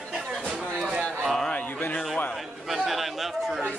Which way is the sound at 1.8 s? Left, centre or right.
Left.